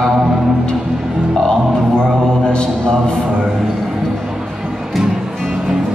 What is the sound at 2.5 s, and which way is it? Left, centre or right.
Music, left.